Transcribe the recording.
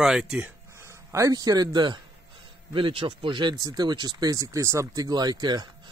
Righty. I'm here in the village of Bozhentsi, which is basically something like a